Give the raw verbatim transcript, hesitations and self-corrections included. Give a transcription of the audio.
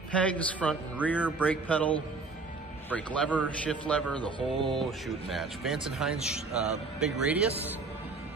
Pegs, front and rear, brake pedal, brake lever, shift lever, the whole shoot match. Vance and Hines uh, big radius.